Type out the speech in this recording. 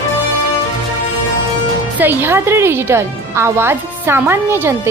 Sahyadri digital, आवाज सामान्य जनते.